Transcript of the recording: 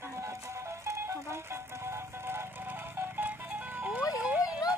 เราต้อง อุ้ยอุ้ย